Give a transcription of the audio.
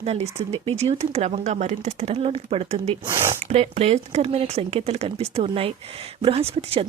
ఇస్తుంది. మీ జీవితం క్రమంగా మరింత స్థిరంలోనికి పడుతుంది. ప్రయోజనకరమైన సంకేతాలు కనిపిస్తూ ఉన్నాయి. బృహస్పతి.